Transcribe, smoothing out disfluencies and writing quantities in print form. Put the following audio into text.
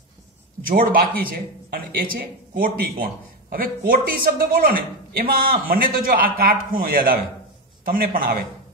જોડ બાકી છે અને એ છે કોટિકોણ. હવે કોટી શબ્દ બોલો ને એમાં મને તો જો આ કાટખૂણો યાદ આવે, તમને પણ આવે.